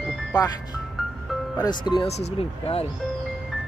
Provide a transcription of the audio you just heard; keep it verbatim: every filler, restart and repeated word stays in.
O parque para as crianças brincarem.